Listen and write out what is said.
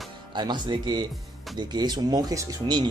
Además de que es un monje, es un niño.